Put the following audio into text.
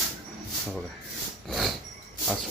हा बघा. हा.